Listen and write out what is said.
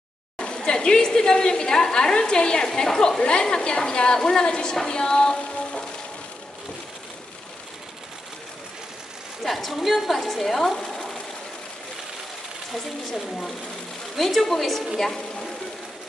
자, 뉴이스트 W입니다. 아론 JR, 백호, 렌 함께합니다. 올라가 주시고요. 자, 정면 봐주세요. 잘생기셨네요. 왼쪽 보겠습니다.